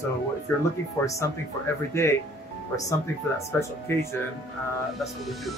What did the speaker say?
So if you're looking for something for every day or something for that special occasion, that's what we do.